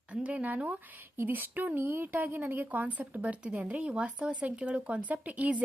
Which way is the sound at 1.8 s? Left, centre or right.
Right.